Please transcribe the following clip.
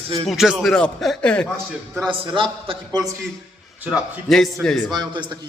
Współczesny rap. Właśnie, teraz rap taki polski, czy rap hip-hop, Nie istnieje. Jak nazywają, to jest taki.